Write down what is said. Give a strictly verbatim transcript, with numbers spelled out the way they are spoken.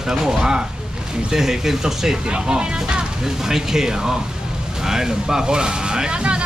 等我哈，因为这虾卷足细条吼，你歹客啊吼。来，两百块来。